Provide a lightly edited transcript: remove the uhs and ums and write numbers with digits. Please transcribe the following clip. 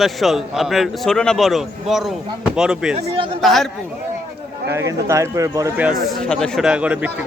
700। আপনার ছোট না বড়? বড়। বড় পেঁয়াজ। তাহেরপুর। কিন্তু তাহিরপুরের বড় পেঁয়াজ 2700 টাকা করে বিক্রি।